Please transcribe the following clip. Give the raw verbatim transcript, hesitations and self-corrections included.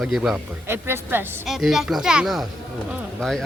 Bagi berapa? A plus plus. A plus plus. Oh, baik.